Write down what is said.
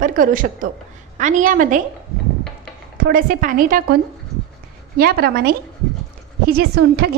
करू शकतो. आणि यामध्ये थोडेसे पाणी टाकून याप्रमाणे ही जी सुंठ.